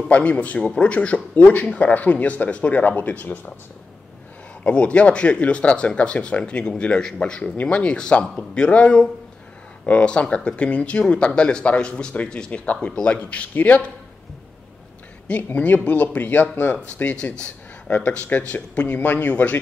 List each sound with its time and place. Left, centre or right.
0.1 s speech: left
4.6 s speech: left
15.2 s speech: left